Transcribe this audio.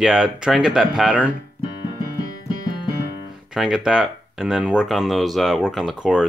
Yeah, try and get that pattern. Try and get that, and then work on those. Work on the chords.